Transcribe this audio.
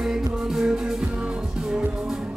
Comme de blanches colombes.